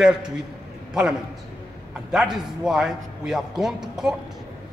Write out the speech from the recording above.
Dealt with in Parliament. And that is why we have gone to court.